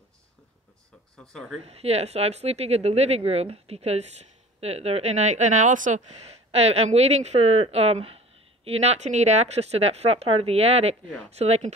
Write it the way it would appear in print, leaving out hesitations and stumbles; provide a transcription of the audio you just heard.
That sucks. I'm sorry. Yeah, so I'm sleeping in the living room because I'm waiting for you not to need access to that front part of the attic so that I can.